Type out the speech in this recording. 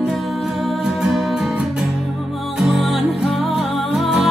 One heart.